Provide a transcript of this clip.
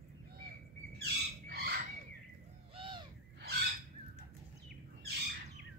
(no speech)